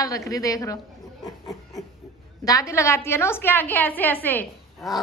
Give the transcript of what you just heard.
रख रही, देख रहा। दादी लगाती है ना उसके आगे ऐसे ऐसे।